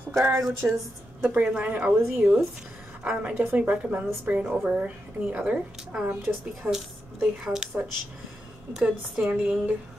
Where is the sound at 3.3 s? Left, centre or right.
Right; by 7.6 s centre.